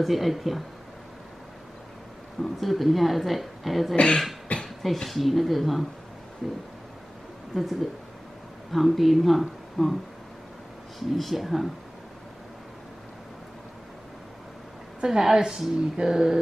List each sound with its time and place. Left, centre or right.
0.0 s speech: centre
2.4 s speech: centre
3.9 s speech: left
4.6 s speech: centre
11.0 s speech: centre
15.0 s speech: centre